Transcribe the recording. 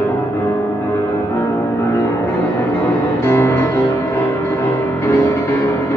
(no speech)